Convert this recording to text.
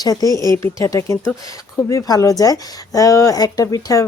সাথেই এই পিঠাটা কিন্তু খুবই ভালো যায়। একটা পিঠা।